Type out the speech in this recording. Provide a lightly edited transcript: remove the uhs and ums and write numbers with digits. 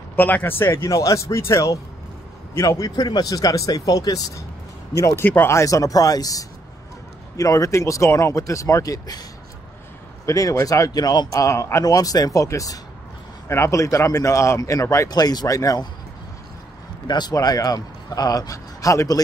But like I said, us retail, we pretty much just got to stay focused, keep our eyes on the prize. Everything was going on with this market. But anyways, I know I'm staying focused, and I believe that I'm in the right place right now. And that's what I highly believe.